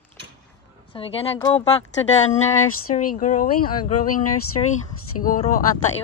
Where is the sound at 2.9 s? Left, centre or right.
Centre.